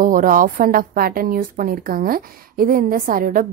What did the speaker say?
ஒரு half and half pattern use பண்ணியிருக்காங்க. இது இந்த சாரியோட.